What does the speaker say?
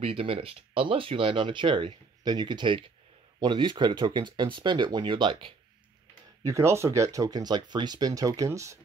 Be diminished, unless you land on a cherry. Then you could take one of these credit tokens and spend it when you'd like. You can also get tokens like free spin tokens.